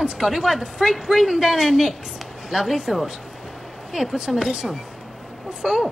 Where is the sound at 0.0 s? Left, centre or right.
Right.